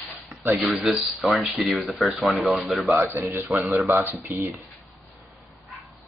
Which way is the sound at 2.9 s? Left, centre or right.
Right.